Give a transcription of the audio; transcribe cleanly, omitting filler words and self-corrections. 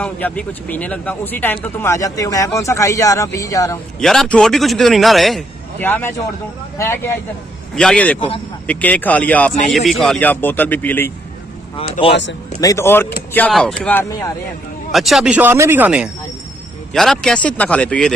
हूँ, जब भी कुछ पीने लगता हूँ उसी टाइम तो तुम आ जाते हो। मैं कौन सा खाई जा रहा हूँ, पी जा रहा हूँ। यार आप छोड़ भी कुछ तो नहीं ना रहे। क्या मैं छोड़ दूँ, है क्या इधर? यार ये देखो, ये केक खा लिया आपने, ये भी खा लिया, बोतल भी पी ली। हाँ तो बस। नहीं तो और क्या खाओ? शवारमे आ रहे हैं। अच्छा अभी शवारमे भी खाने हैं? यार आप कैसे इतना खा लेते हो? ये।